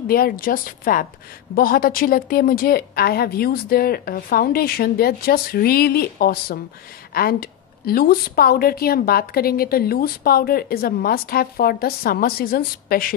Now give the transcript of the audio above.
They are just fab, बहुत अच्छी लगती है मुझे। I have used their foundation, they are just really awesome. And loose powder की हम बात करेंगे तो loose powder is a must have for the summer season specially.